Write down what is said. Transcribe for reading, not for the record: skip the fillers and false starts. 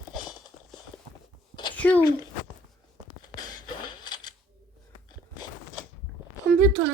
슈. 컴퓨터를.